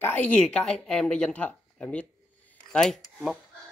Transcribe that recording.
Cãi gì cãi, em đây dân thợ, em biết. Đây, móc.